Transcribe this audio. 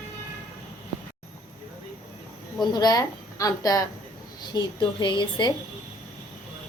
বন্ধুরা, আমটা সিদ্ধ হয়ে গেছে।